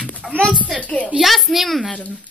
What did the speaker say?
A monster kill. Ja snimam, naravno.